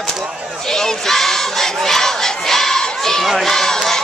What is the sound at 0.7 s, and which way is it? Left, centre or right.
Battle cry, centre.